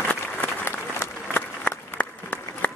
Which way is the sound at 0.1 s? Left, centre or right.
Left.